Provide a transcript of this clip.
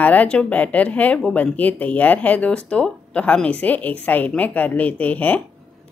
हमारा जो बैटर है वो बनके तैयार है दोस्तों। तो हम इसे एक साइड में कर लेते हैं।